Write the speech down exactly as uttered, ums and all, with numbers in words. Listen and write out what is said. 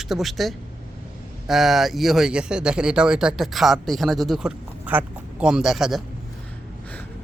বসতে বসতে ইয়ে হয়ে গেছে। দেখেন এটাও, এটা একটা খাট, এখানে যদি খাট খুব কম দেখা যায়।